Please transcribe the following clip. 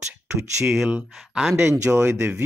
to chill and enjoy the view.